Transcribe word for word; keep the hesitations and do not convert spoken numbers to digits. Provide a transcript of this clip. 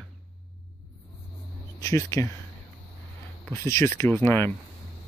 Чистки. После чистки узнаем.